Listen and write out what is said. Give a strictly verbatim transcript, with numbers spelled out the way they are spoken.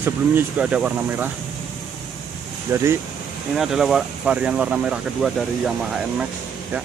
Sebelumnya juga ada warna merah. Jadi ini adalah varian warna merah kedua dari Yamaha N MAX ya.